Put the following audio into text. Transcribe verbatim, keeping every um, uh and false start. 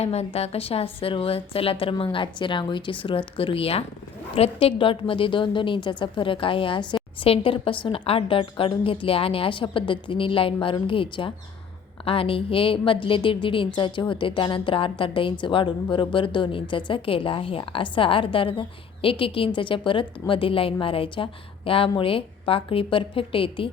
काय म्हणता, कशा आहात सर्व? चला तर मग आजची रांगोळीची सुरुवात करूया. प्रत्येक डॉटमध्ये दोन दोन इंचाचा फरक आहे. असं सेंटरपासून आठ डॉट काढून घेतले आणि अशा पद्धतीने लाईन मारून घ्यायच्या. आणि हे मधले दीड दीड इंचाचे होते, त्यानंतर अर्धा अर्धा इंच वाढून बरोबर दोन इंचाचा केला आहे. असा अर्धा अर्धा एक एक इंचाच्या परत मध्ये लाईन मारायच्या, यामुळे पाकळी परफेक्ट येते.